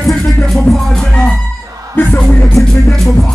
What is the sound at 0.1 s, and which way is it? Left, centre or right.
Music, centre.